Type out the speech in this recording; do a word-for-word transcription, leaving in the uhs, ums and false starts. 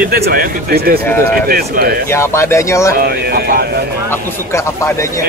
Vintage lah ya, vintage. Vintage, vintage, vintage lah ya. Ya apa adanya lah. Oh, iya. Apa adanya. Aku suka apa adanya.